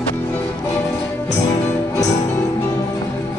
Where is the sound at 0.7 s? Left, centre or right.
Left.